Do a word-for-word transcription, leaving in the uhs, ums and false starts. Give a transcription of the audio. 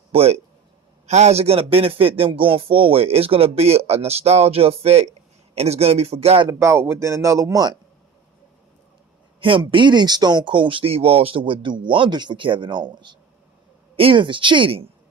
But how is it gonna benefit them going forward? It's gonna be a nostalgia effect, and it's gonna be forgotten about within another month. Him beating Stone Cold Steve Austin would do wonders for Kevin Owens, even if it's cheating.